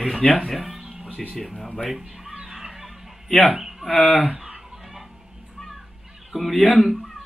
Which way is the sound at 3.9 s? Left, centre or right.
Left.